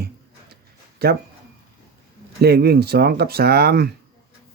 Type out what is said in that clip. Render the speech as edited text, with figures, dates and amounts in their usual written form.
จับเลขวิ่ง2กับ3